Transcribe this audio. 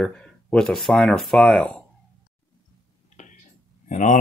With a finer file. And on